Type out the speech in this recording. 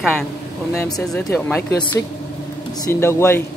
Hàng, hôm nay em sẽ giới thiệu máy cưa xích Sinderway.